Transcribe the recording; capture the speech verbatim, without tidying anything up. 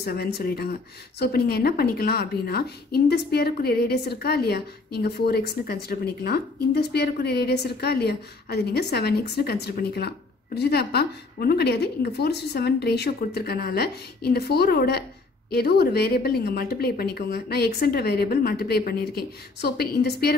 Seven சொல்லிட்டாங்க. So இப்போ நீங்கள் என்ன பண்ணிக்கலாம் அப்படின்னா, இந்த ஸ்பியருக்குரிய ரேடியஸ் இருக்கா இல்லையா, நீங்கள் ஃபோர் எக்ஸ்னு கன்சிடர் பண்ணிக்கலாம். இந்த ஸ்பியருக்குரிய ரேடியஸ் இருக்கா இல்லையா, அது நீங்கள் செவன் எக்ஸ்னு கன்சிடர் பண்ணிக்கலாம். புரிஞ்சுதாப்பா? ஒன்றும் கிடையாது. இங்கே four to seven ratio கொடுத்துருக்கனால இந்த ஃபோரோட ஏதோ ஒரு வேரியபிள் நீங்கள் மல்டிப்ளை பண்ணிக்கோங்க. நான் எக்ஸ்ன்ற வேரியபிள் மல்டிப்ளை பண்ணியிருக்கேன். ஸோ இப்போ இந்த ஸ்பியர்.